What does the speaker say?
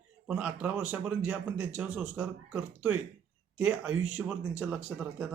पण 18 वर्षापर्यंत जे आपण त्यांच्यावर संस्कार करतोय ते आयुष्यभर त्यांच्या लक्षात राहतात.